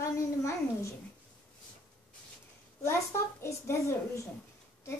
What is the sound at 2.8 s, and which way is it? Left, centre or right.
A child's voice, left.